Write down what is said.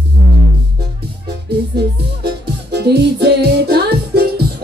This is DJ Tanti.